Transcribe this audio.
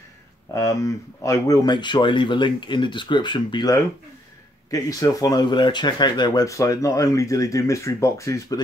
I will make sure I leave a link in the description below. Get yourself on over there, check out their website. Not only do they do mystery boxes, but they